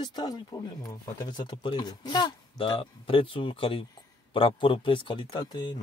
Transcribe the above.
Testați, nu-i problemă, poate aveți altă părere. Da. Dar prețul, care, raport preț-calitate, nu.